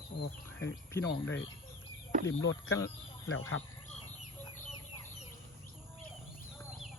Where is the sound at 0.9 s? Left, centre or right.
Centre.